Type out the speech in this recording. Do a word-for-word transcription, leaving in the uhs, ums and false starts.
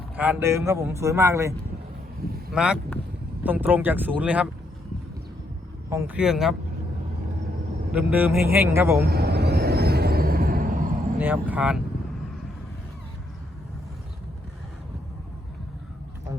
คานเดิมครับผมสวยมากเลย มาร์ก ตรงๆจากศูนย์เลยครับ ห้องเครื่องครับ เดิมๆแห้งๆครับผม นี่ครับคาน ห้อง